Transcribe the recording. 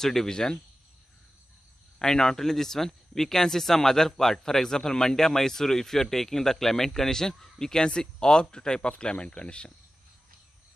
Division. And not only this one, we can see some other part. For example, Mandya, Mysuru, if you are taking the climate condition, we can see all type of climate condition.